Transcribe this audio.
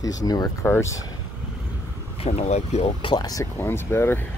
These newer cars. Kind of like the old classic ones better.